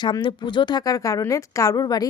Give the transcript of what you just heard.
সামনে পুজো থাকার কারণে কারুর বাড়ি।